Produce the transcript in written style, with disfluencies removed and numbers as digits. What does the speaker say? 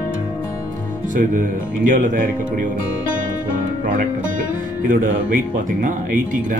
So இது இந்தியாவில் தயாரிக்கக்கூடிய ஒரு ப்ராடக்ட் வந்து. இதோட வெயிட் பார்த்தீங்கன்னா 80 கிராம்.